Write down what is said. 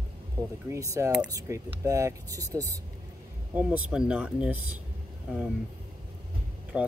Pull the grease out, scrape it back. It's just this almost monotonous process.